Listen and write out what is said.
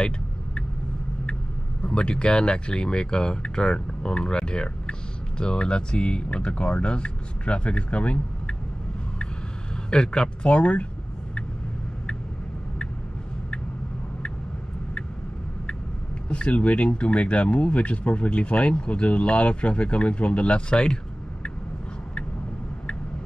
But you can actually make a turn on red here. So let's see what the car does. Traffic is coming. It crept forward. Still waiting to make that move, which is perfectly fine because there's a lot of traffic coming from the left side.